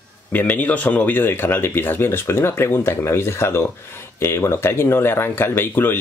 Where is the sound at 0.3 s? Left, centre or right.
Left.